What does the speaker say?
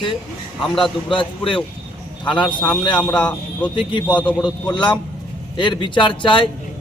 আমরা দুবরাজপুরেও থানার সামনে আমরা প্রতীকী পথ অবরোধ করলাম। এর বিচার চাই।